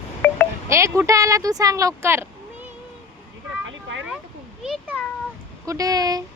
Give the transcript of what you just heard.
ए, कुठं आला तू सांग लवकर. कुठे?